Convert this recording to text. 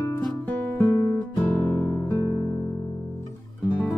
(no speech)